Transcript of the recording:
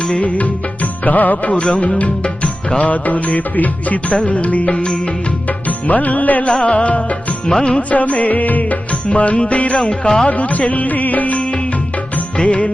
కాపురం కాదులే పిచ్చి తల్లి, మల్లెలా మంచమే మందిరం కాదు చెల్లి.